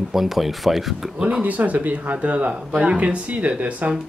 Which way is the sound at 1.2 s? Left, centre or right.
Right.